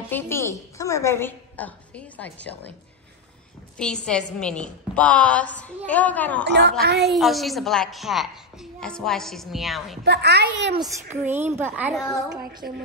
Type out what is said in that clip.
Fifi, come here, baby. Oh, Fifi's like chilling. Fee says Mini Boss. They all got on all black. Oh, she's a black cat. That's why she's meowing. But I am Scream, but I don't look like him.